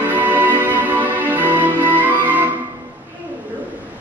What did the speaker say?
Hey, you.